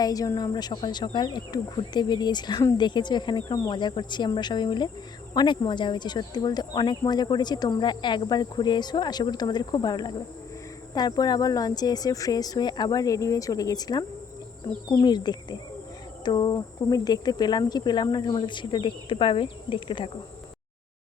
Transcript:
তাই জন্য আমরা সকাল সকাল একটু ঘুরতে বেরিয়েছিলাম। দেখেছো এখানে একটা মজা করছি আমরা সবাই মিলে, অনেক মজা হয়েছে, সত্যি বলতে অনেক মজা করেছি। তোমরা একবার ঘুরে এসো, আশা করি তোমাদের খুব ভালো লাগবে। তারপর আবার লঞ্চে এসে ফ্রেশ হয়ে আবার রেডি হয়ে চলে গেছিলাম কুমির দেখতে। তো কুমির দেখতে পেলাম কি পেলাম না তোমরা সেটা দেখতে পাবে, দেখতে থাকো।